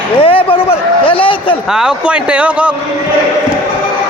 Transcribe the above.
ए बरोबर, चल चल. हा, पॉइंट आहे. हो.